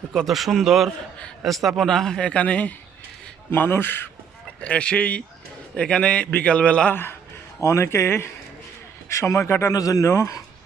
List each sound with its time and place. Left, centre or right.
0.1 s a man's voice: centre
3.5 s speech: left
4.6 s a man's voice: centre
6.9 s speech: left
10.1 s speech: left